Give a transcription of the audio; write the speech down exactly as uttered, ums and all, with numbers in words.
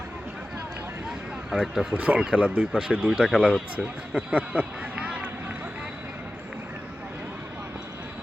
আর একটা ফুটবল খেলা, দুই পাশে দুইটা খেলা হচ্ছে।